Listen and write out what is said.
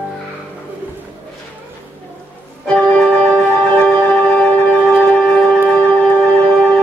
(no speech)